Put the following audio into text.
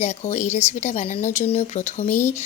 দেখো, এই রেসিপিটা বানানোর জন্য প্রথমেই